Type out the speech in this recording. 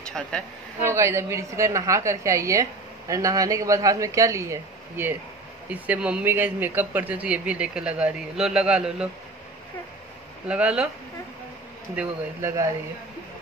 अच्छा आता है। तो गाइस अभी ऋषिका नहा करके आई है और नहाने के बाद हाथ में क्या ली है ये, इससे mummy guys makeup करते तो ये भी लेकर लगा रही है। लो लगा लो, लो लगा लो, देखो गाइस लगा रही है।